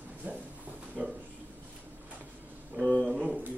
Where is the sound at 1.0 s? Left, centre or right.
Right.